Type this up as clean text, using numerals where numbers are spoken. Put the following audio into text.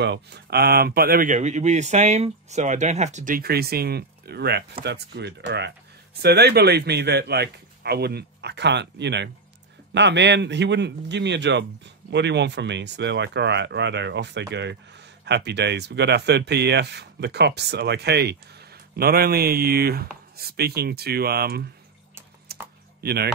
Well. But there we go. We're same, so I don't have to decreasing rep. That's good. All right. So they believe me that, like, I wouldn't, I can't, you know, nah, man, he wouldn't give me a job. What do you want from me? So they're like, all right, righto, off they go. Happy days. We got our third PEF. The cops are like, hey, not only are you speaking to, you know,